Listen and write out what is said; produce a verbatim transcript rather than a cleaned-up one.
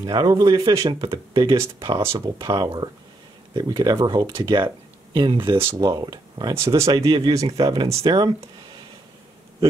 Not overly efficient, but the biggest possible power that we could ever hope to get in this load. All right, so this idea of using Thevenin's theorem